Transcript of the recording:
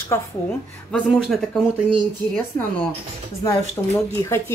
Шкафу. Возможно, это кому-то не интересно, но знаю, что многие хотели.